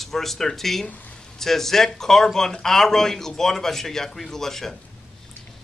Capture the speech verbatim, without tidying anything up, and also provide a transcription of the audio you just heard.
Verse thirteen, it says, Zek karban Aaron ubonav asher yakrivu Lashem.